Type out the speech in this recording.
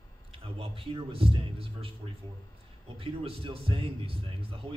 While Peter was staying, this is verse 44. While Peter was still saying these things, the Holy